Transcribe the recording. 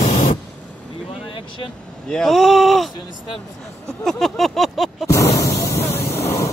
Do you want action? Yes. Aksiyon ister misiniz?